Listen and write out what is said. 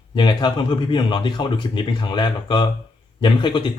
ยังไงถ้าเพื่อนๆพี่ๆน้องๆที่เข้ามาดูคลิปนี้เป็นครั้งแรกแล้วก็ยังไม่เคยกดติด